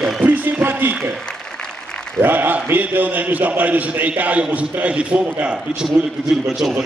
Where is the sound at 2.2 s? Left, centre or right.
Right.